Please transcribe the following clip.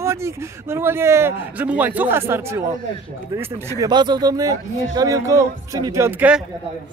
Zawodnik normalnie, że mu łańcucha starczyło. Kurde, jestem z siebie bardzo dumny. Kamilku, przyjmij piątkę.